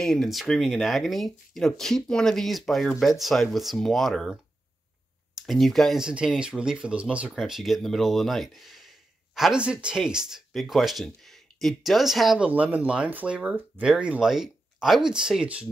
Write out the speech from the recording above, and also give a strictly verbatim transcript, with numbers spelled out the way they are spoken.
And screaming in agony, you know, keep one of these by your bedside with some water, and you've got instantaneous relief for those muscle cramps you get in the middle of the night. How does it taste? Big question. It does have a lemon lime flavor, very light. I would say it's